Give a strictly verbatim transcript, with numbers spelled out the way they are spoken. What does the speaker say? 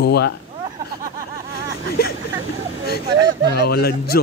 Jowa. Mga walang jowa.